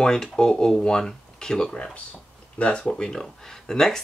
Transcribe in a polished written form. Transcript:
0.001 kilograms. That's what we know. The next